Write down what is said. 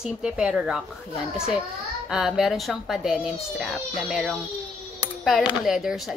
Simple pero rock. Yan. Kasi meron siyang pa-denim strap na merong parang leather sa